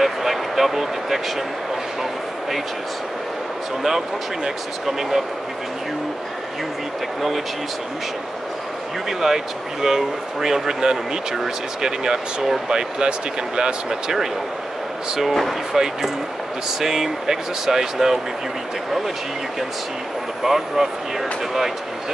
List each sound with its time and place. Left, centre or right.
0.0 s a sound: centre
7.2 s speech: centre
9.2 s speech: centre
15.7 s speech: centre
20.4 s speech: centre